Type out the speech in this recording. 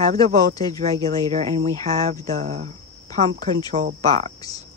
Have the voltage regulator and we have the pump control box.